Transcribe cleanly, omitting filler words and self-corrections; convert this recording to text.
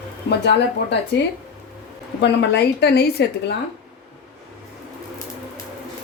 நம்ம ஜாலர் போட்டாச்சு. இப்போ நம்ம லைட்டாக நெய் சேர்த்துக்கலாம்.